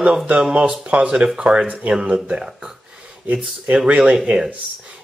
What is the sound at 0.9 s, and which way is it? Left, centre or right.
Speech, right.